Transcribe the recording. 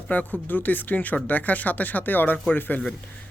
আপনারা খুব দ্রুত স্ক্রিনশট দেখার সাথে সাথে অর্ডার করে ফেলবেন।